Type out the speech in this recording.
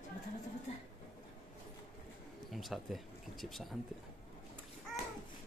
Um sa te, kichip sa ante.